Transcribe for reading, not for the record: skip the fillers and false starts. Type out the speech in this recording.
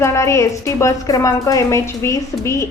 जाणारी ST bus क्रमांक MH 20 B.